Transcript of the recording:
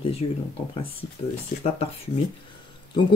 Des yeux, donc en principe, c'est pas parfumé. Donc